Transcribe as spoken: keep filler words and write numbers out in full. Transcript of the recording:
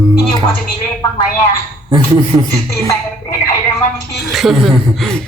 พี่นิวพอจะมีเลขบ้างไหมอ่ะ ตีไปเลขใครได้บ้างที่